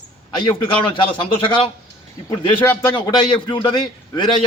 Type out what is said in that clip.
IFT కావడం చాలా సంతోషకరం. ఇప్పుడు దేశవ్యాప్తంగా ఒకటే ఐఎఫ్టీ ఉంటుంది, వేరే.